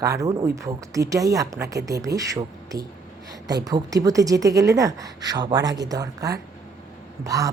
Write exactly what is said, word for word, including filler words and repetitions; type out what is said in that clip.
কারণ ওই ভক্তিটাই আপনাকে দেবে শক্তি। তাই ভক্তিপথে যেতে গেলে না সবার আগে দরকার ভাব।